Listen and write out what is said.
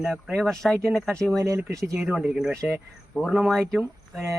കുറേ വർഷമായിട്ട് തന്നെ കാർഷിക മേഖലയിൽ കൃഷി ചെയ്തുകൊണ്ടിരിക്കുന്നുണ്ട്. പക്ഷേ പൂർണ്ണമായിട്ടും